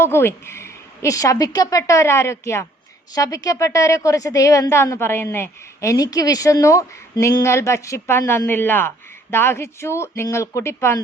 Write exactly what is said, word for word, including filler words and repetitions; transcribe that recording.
പോകുവിൻ. ഈ ശപിക്കപ്പെട്ടവരാരൊക്കെയാ? ശപിക്കപ്പെട്ടവരെ കുറിച്ച് ദൈവം എന്താന്ന് പറയുന്നേ? എനിക്ക് വിശന്നു, നിങ്ങൾ ഭക്ഷിപ്പാൻ തന്നില്ല. ദാഹിച്ചു, നിങ്ങൾ കുടിപ്പാൻ.